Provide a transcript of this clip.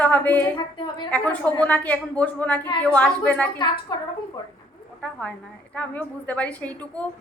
হবে, থাকতে হবে, এখন শোবো নাকি, এখন বসবো নাকি, কেউ আসবে নাকি, কাজ করে ওরকম করে না, ওটা হয় না। এটা আমিও বুঝতে পারি সেইটুকু।